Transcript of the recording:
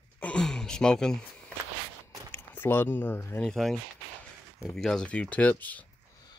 Smoking, flooding, or anything. Give you guys a few tips.